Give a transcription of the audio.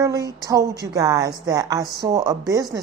Told you guys that I saw a business.